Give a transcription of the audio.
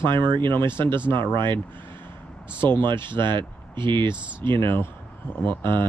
Climber, you know, my son does not ride so much that he's, you know,